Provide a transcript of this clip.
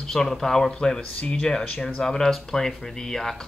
Episode of the Power Play with CJ on Shannon Szabados playing for the